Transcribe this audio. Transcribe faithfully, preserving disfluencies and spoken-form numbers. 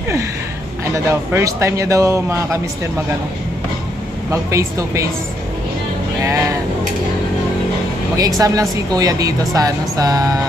Ano daw, first time niya daw mga kamister mag ano, mag face to face. Ayan. Mag-exam lang si Kuya dito sa ano sa.